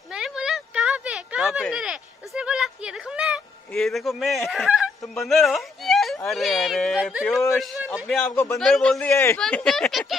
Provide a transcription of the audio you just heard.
मैंने बोला कहाँ पे, कहाँ बंदर है? उसने बोला ये देखो मैं। ये देखो मैं। तुम बंदर हो? Yes, अरे अरे पीयूष अपने आप को बंदर बोल दिया है। बंदर।